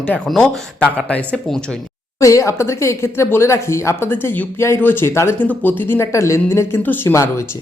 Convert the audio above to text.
এখনও টাকাটা এসে পৌঁছয়নি। তবে আপনাদেরকে এক্ষেত্রে বলে রাখি, আপনাদের যে ইউপিআই রয়েছে তাদের কিন্তু প্রতিদিন একটা লেনদেনের কিন্তু সীমা রয়েছে।